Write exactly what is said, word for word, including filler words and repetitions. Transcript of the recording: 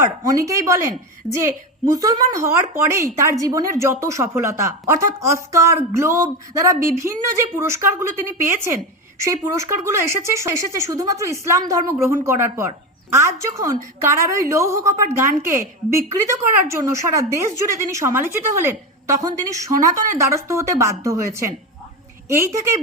অনেকেই বলেন যে মুসলমান হওয়ার পরেই তার জীবনের যত সফলতা, অর্থাৎ অস্কার, গ্লোব দ্বারা বিভিন্ন যে পুরস্কারগুলো তিনি পেয়েছেন, সেই পুরস্কারগুলো এসেছে এসেছে শুধুমাত্র ইসলাম ধর্ম গ্রহণ করার পর। আজ যখন কারার ওই লৌহ কপাট গানকে বিকৃত করার জন্য সারা দেশ জুড়ে তিনি সমালোচিত হলেন, তখন তিনি সনাতনের দ্বারস্থ হতে বাধ্য হয়েছেন। এই থেকেই।